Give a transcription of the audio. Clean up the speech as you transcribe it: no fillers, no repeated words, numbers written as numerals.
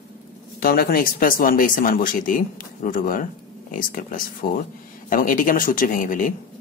তো আমরা এখন x plus 1 by x এর মান বসিয়ে দিই, root over a square plus 4, এবং এটিকে আমরা সূত্রে ভেঙে ফেলি।